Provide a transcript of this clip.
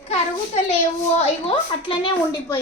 కరుగుతలేవు, ఇగో అట్లనే ఉండిపోయి.